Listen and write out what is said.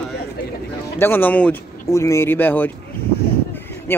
De gondolom úgy méri be, hogy.